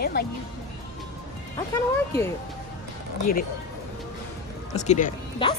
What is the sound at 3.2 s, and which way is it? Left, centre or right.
Speech, left.